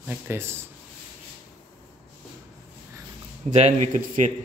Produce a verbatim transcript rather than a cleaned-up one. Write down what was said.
Like this. Then we could fit